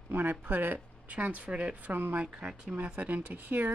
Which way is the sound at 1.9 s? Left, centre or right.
Right.